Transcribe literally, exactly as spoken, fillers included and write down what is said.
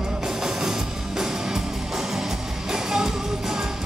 (no speech)